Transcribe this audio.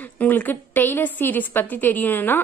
உங்களுக்கு Taylor series பற்றி தெரியணும்னா